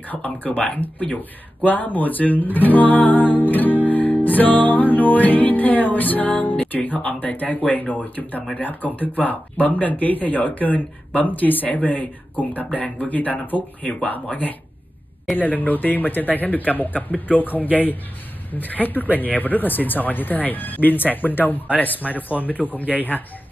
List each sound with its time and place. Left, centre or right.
0.1 s speech: left